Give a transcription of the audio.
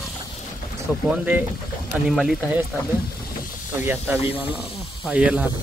Sopón de animalitas estas, ¿ves? Todavía está viva, ¿no? Ayer la